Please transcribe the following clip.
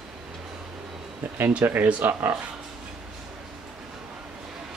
The engine is off.